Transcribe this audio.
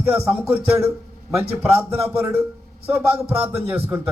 సమకూర్చాడు, మంచి ప్రార్థనాపరుడు. సో బాగా ప్రార్థన చేసుకుంటాడు.